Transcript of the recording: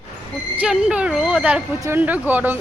প্রচণ্ড রোদ আর প্রচণ্ড গরম।